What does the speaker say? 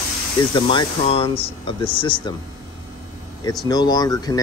Is the microns of the system. It's no longer connected.